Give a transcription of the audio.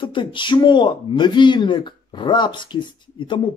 Та ти чмо, невільник, рабськість і тому.